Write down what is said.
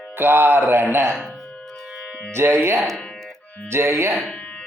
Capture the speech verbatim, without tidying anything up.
காரண ஜெய ஜெய.